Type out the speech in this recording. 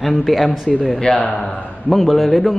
NTMC itu ya? Ya. Bang boleh lihat dong.